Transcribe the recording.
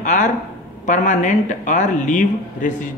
Or permanent or live.